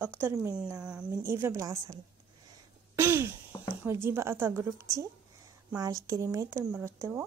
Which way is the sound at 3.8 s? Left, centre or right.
Centre.